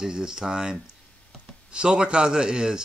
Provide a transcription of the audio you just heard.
This time. Solar Kaze is